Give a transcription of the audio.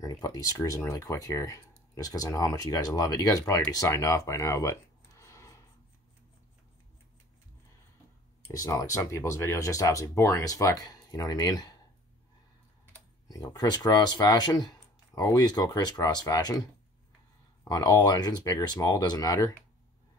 We're going to put these screws in really quick here, just because I know how much you guys love it. You guys are probably already signed off by now, but it's not like some people's videos just absolutely boring as fuck. You know what I mean? You go crisscross fashion. Always go crisscross fashion. On all engines, big or small, doesn't matter.